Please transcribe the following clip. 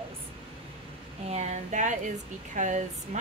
And that is because